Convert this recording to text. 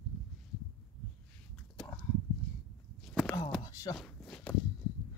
Oh, sure.